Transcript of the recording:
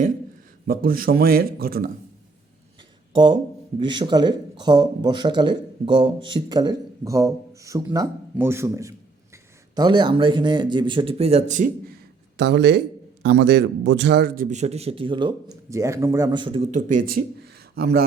বা কোন সময়ের ঘটনা? ক গ্রীষ্মকালের, খ বর্ষাকালের, গ শীতকালের, ঘ শুকনা মৌসুমের। তাহলে আমরা এখানে যে বিষয়টি পেয়ে যাচ্ছি, তাহলে আমাদের বোঝার যে বিষয়টি সেটি হলো যে ১ নম্বরে আমরা সঠিক উত্তর পেয়েছি। আমরা।